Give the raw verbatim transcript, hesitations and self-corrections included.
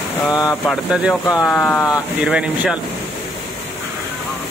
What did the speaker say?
పడుతుంది ఒక ఇరవై నిమిషాలు.